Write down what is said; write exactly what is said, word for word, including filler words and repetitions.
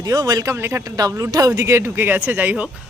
যদিও welcome লেখাটা ডাব্লুটা ওদিকে ঢুকে গেছে, যাই হোক।